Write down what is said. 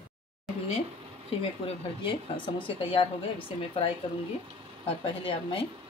हमने फ्री में पूरे भर दिए, समोसे तैयार हो गए। अब इसे मैं फ्राई करूँगी और पहले अब मैं।